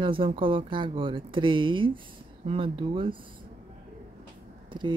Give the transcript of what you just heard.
Nós vamos colocar agora 3, 1, 2, 3.